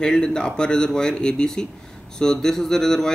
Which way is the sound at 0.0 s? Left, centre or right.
Centre.